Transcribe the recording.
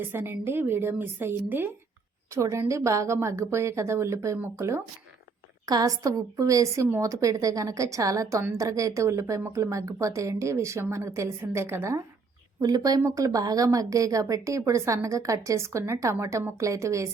వేసానండి, video miss అయ్యింది. చూడండి, బాగా మగ్గిపోయాయి కదా ఉల్లిపాయ ముక్కలు. కాస్త ఉప్పు వేసి మూత పెడితే కనుక చాలా తొందరగా అయితే ఉల్లిపాయ ముక్కలు మగ్గిపోతాయండి. ఈ విషయం మనకు తెలిసిందే కదా. ఉల్లిపాయ ముక్కలు బాగా మగ్గాయి కాబట్టి ఇప్పుడు సన్నగా కట్ చేసుకున్న టమాటా ముక్కలు అయితే వేసి.